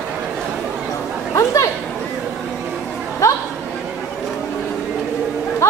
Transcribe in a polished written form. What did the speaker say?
Henti. Stop.